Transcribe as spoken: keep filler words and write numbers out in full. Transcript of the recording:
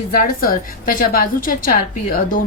जाडसर त्याच्या बाजूच्या चार पी दोन.